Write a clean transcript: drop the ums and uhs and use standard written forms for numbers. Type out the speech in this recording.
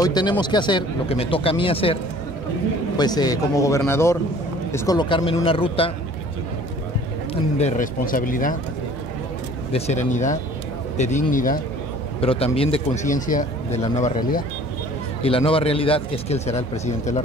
Hoy tenemos que hacer lo que me toca a mí hacer, pues como gobernador, es colocarme en una ruta de responsabilidad, de serenidad, de dignidad, pero también de conciencia de la nueva realidad. Y la nueva realidad es que él será el presidente de la